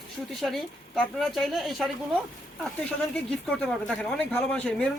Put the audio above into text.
সুতি শাড়ি। তো আপনারা চাইলে এই শাড়িগুলো আত্মীয় স্বজনকে গিফট করতে পারবেন। দেখেন অনেক ভালো মানুষের মেরুন।